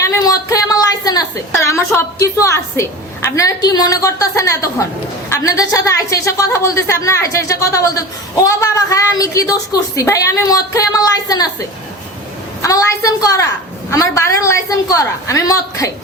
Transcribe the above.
আমি মদ খাই, আমার লাইসেন্স আছে, আর আমার সবকিছু আছে। আপনারা কি মনে করতেছেন এতক্ষণ আপনাদের সাথে আইসা এসে কথা বলতেছে, আপনারা আইসা এসে কথা বলতেছে। ও বাবা খায়, আমি কি দোষ করছি ভাই? আমি মদ খাই, আমার লাইসেন্স আছে, আমার লাইসেন্স করা, আমার বারের লাইসেন্স করা, আমি মদ খাই।